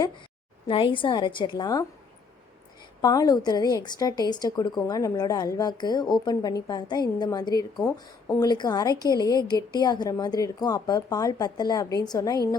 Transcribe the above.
நைஸாக அரைச்சிடலாம். பால் ஊற்றுறது எக்ஸ்ட்ரா டேஸ்ட்டை கொடுக்குங்க நம்மளோட அல்வாக்கு. ஓப்பன் பண்ணி பார்த்தா இந்த மாதிரி இருக்கும். உங்களுக்கு அரைக்கையிலேயே கெட்டியாகிற மாதிரி இருக்கும். அப்போ பால் பத்தலை அப்படின்னு சொன்னால் இன்னும்